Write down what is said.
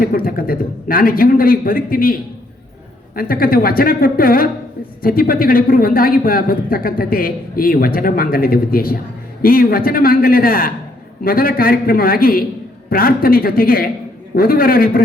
ಕೊಡ್ತಕ್ಕಂಥದ್ದು. ನಾನು ಜೀವನದಲ್ಲಿ ಬದುಕ್ತೀನಿ ಅಂತಕ್ಕಂಥ ವಚನ ಕೊಟ್ಟು ಸತಿಪತಿಗಳಿಬ್ಬರು ಒಂದಾಗಿ ಬದುಕ್ತಕ್ಕಂಥದ್ದೇ ಈ ವಚನ ಮಾಂಗಲ್ಯದ ಉದ್ದೇಶ. ಈ ವಚನ ಮಾಂಗಲ್ಯದ ಮೊದಲ ಕಾರ್ಯಕ್ರಮವಾಗಿ ಪ್ರಾರ್ಥನೆ ಜೊತೆಗೆ ವಧುವರರಿಬ್ಬರು.